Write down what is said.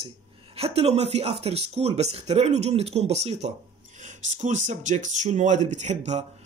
حتى لو ما في after school، بس اخترع له جملة تكون بسيطة. School subjects، شو المواد اللي بتحبها؟